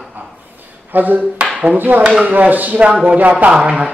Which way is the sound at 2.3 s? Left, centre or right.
Right.